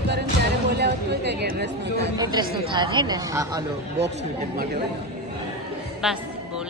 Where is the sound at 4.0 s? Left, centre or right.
Right.